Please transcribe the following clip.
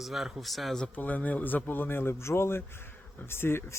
Зверху все заполонили бджоли. Всі.